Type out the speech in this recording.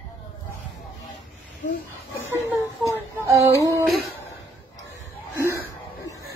Oh.